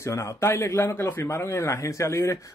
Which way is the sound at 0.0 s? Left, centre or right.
Left.